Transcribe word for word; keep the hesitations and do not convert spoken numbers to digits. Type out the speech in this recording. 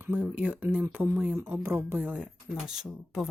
Ми ним помиємо, обробили нашу поверхню.